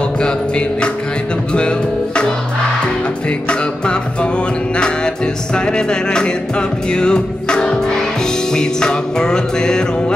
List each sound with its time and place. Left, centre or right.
0.2 s music: left
3.3 s music: left